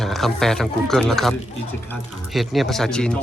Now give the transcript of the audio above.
หาคำแปลทาง Google แล้วครับ เห็ดเนี่ยภาษาจีน。